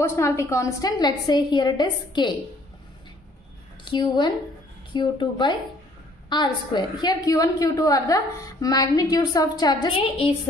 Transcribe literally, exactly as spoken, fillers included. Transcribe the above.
Proportionality constant, let's say here it is K, Q one Q two by R square. Here Q one Q two are the magnitudes of charges. K is